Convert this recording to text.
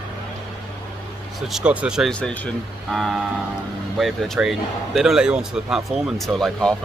So just got to the train station and waited for the train. They don't let you onto the platform until like half an